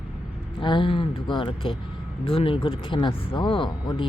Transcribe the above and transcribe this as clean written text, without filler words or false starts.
아유, 누가 그렇게 눈을 그렇게 해놨어? 우리.